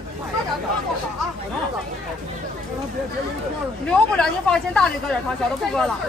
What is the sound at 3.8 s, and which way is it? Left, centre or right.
Speech, centre.